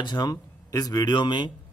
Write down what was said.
आज हम इस वीडियो में